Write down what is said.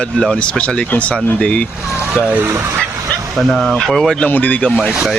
Adlaw, especially kung Sunday, kay kanang forward lang mo diri gamay kay.